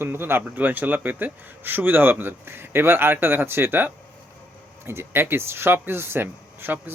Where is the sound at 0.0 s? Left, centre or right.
Right.